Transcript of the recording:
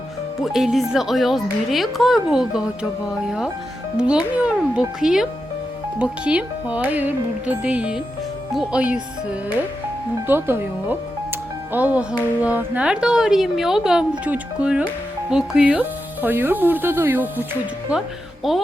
Bu Eliz'le Ayaz nereye kayboldu acaba ya? Bulamıyorum. Bakayım. Bakayım. Hayır, burada değil. Bu ayısı. Burada da yok. Cık, Allah Allah. Nerede arayayım ya ben bu çocukları? Bakayım. Hayır, burada da yok bu çocuklar. Aa,